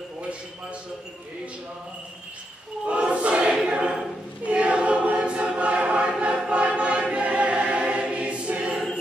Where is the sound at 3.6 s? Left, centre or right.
Right.